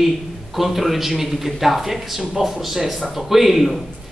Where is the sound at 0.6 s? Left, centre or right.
Centre.